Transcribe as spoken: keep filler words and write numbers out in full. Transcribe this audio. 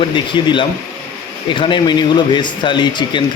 দেখিয়ে দিলাম। এখানের মেনুগুলো ভেজ থালি, চিকেন।